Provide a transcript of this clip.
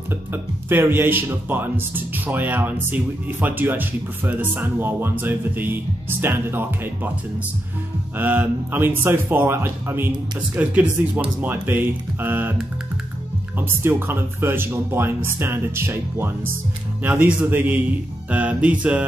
a variation of buttons to try out and see if I do actually prefer the Sanwa ones over the standard arcade buttons. I mean, so far, I mean, as good as these ones might be, I'm still kind of verging on buying the standard shape ones. Now, these are the